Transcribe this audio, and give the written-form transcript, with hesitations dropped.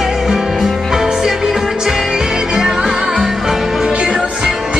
Sea mi noche ideal, quiero sentir.